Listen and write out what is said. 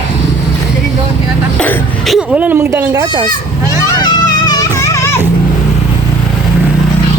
Wala namang dalang gatas.